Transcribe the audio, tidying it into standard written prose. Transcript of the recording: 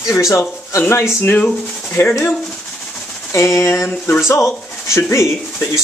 Give yourself a nice new hairdo, and the result should be that you